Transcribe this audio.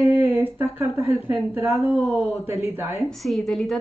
Estas cartas, el centrado, telita, ¿eh? Sí, telita,